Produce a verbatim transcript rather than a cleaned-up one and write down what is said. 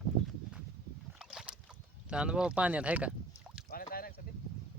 चांद बाबा पाण्यात आहे का? पाण्यात आहे ना?